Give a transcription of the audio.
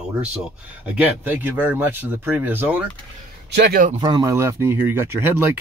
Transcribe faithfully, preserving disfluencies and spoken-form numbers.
Odor. So again, thank you very much to the previous owner. Check out in front of my left knee here, you got your headlight.